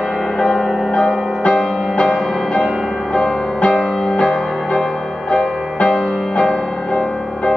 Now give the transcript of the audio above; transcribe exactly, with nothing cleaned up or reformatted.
(no speech)